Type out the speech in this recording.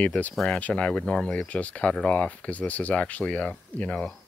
Need this branch, and I would normally have just cut it off because this is actually a, you know,